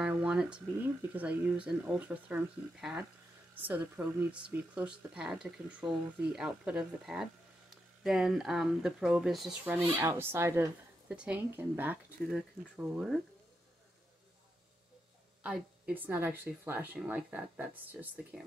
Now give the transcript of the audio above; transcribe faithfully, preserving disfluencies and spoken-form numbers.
I want it to be because I use an Ultratherm heat pad, so the probe needs to be close to the pad to control the output of the pad. Then um, the probe is just running outside of the tank and back to the controller. I it's not actually flashing like that, that's just the camera.